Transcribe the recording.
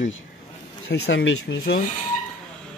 85 ming so'm.